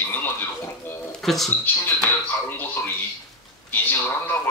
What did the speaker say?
있는 건지도 모르고 그렇지. 심지어 내가 다른 곳으로 이직을 한다고.